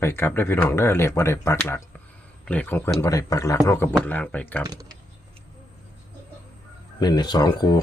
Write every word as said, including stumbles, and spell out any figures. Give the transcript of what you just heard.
ไปกลับได้อพี่น้องเด้อเลขบ่ได้ปักหลัก เลขของเพิ่นบ่ได้ปักหลักเฮากับบนล่างไปกลับ นี่ในสองคู่